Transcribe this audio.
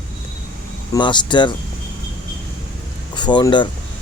Master founder.